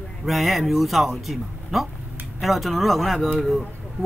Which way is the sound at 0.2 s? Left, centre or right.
Centre.